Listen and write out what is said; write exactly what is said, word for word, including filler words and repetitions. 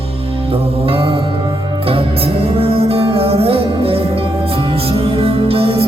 너와 같은 하늘 아래 숨쉬는 내.